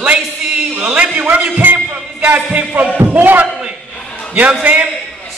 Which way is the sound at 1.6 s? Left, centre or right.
Right.